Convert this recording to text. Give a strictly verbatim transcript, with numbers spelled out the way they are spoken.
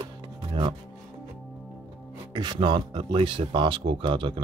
Now, if not, at least they're basketball cards I can